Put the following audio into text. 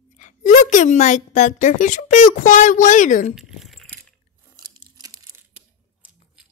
Look at Mike back there. He should be quiet waiting.